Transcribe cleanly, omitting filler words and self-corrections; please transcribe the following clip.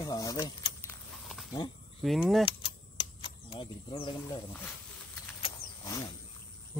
പിന്നെ. ആ ഗ്രിപ്പിനോട്. പണിയായി.